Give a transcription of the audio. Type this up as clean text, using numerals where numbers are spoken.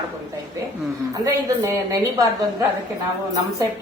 ಮಾಡ್ಕೊಂತ ಇದ್ವಿ. ಅಂದ್ರೆ ಇದು ನೆನಿಬಾರ್ದು ಅಂದ್ರೆ ಅದಕ್ಕೆ ನಾವು ನಮ್ ಸೇಫ್ಟಿ.